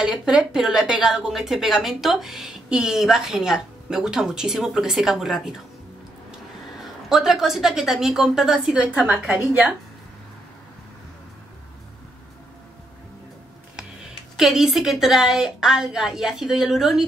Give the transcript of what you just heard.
AliExpress, pero la he pegado con este pegamento y va genial. Me gusta muchísimo porque seca muy rápido. Otra cosita que también he comprado ha sido esta mascarilla, que dice que trae alga y ácido hialurónico.